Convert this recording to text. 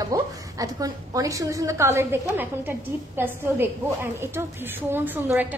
এতক্ষণ অনেক সুন্দর সুন্দর কালার দেখলাম, এখন একটা ডিপ প্যাস্টেল দেখবো। এন্ড এটাও ভীষণ সুন্দর একটা।